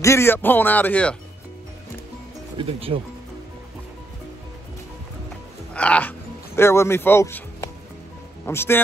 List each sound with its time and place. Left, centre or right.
0.0 s speech: centre
2.5 s speech: right
5.7 s music: centre
8.5 s speech: centre